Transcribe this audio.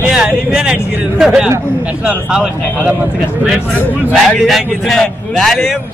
அருமையா நடிக்கிறது. கஷ்டம் சாவச்சாங்க. அதான் மனசு கஷ்டம். வேலையே.